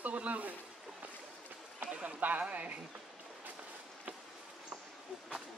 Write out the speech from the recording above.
ទូនឡើងហើយធម្មតាហ្នឹងឯង។